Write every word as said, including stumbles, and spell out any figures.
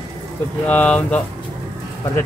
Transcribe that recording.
Uh, untuk.